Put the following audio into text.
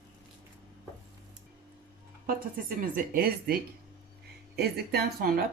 Patatesimizi ezdik. Ezdikten sonra